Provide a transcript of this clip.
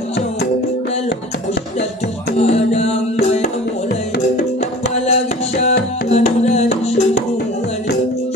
Dalam Ustaz Padang mulai, apalagi syartan dari.